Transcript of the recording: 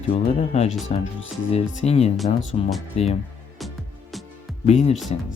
Videoları her geçen gün sizler için yeniden sunmaktayım. Beğenirseniz.